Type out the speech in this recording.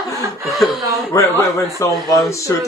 When someone shoot.